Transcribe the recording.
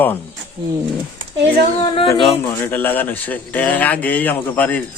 এই রঙন এটা লাগানো হয়েছে, এটা আগেই আমাকে বাড়ির।